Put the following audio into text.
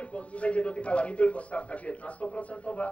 Nie będzie dotykała nie tylko stawka 19%,